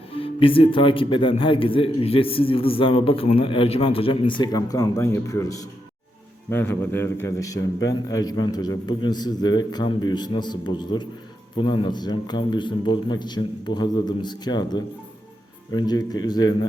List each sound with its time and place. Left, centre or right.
0.2 s a man's voice: left